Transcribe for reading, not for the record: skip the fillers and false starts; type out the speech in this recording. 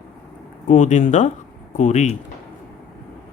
ಕೋದಿಂದ ಕೋರಿ.